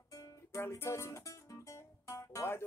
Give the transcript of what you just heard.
You barely touching them. Why do